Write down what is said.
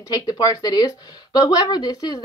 Take the parts that is. But whoever this is,